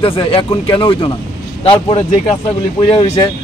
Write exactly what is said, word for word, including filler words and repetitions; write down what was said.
এখন কেন হইতো না? তারপরে যে কাজটাগুলি পড়ে রয়েছে।